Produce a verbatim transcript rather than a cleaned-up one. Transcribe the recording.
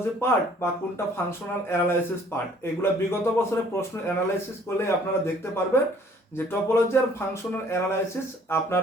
Part বা কোনটা functional analysis part. এগুলো বিগত বছরের প্রশ্ন অ্যানালাইসিস করলে আপনারা দেখতে পারবেন যে টপোলজি আর ফাংশনাল অ্যানালাইসিস আপনার।